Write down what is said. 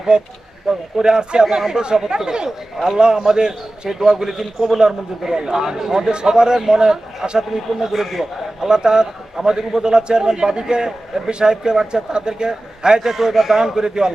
শপথ করে আসছে এবং আমরা শপথ করি। আল্লাহ আমাদের সেই দোয়াগুলি তুমি কবুল আর মঞ্জুর করো। আল্লাহ আমাদের সবার মনে আশা তুমি পূর্ণ করে দিও। আল্লাহ তার আমাদের উপজেলা চেয়ারম্যান বাবিকে, এমপি সাহেবকে, বাচ্চা তাদেরকে হায়াতে তো এবার দান করে দিও।